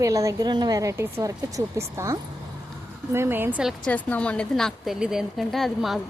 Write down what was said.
వీళ్ళ దగ్గర ఉన్న వెరైటీస్ వరకు చూపిస్తా. మేము ఏం సెలెక్ట్ చేస్తున్నాం అనేది నాకు తెలియదు, ఎందుకంటే అది మా